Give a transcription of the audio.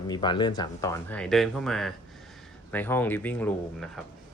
มีบานเลื่อน 3 ตอนให้เดินเข้ามา ในห้อง living room นะครับ